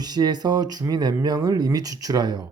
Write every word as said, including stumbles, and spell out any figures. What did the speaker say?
도시에서 주민 엔 명을 임의 추출하여.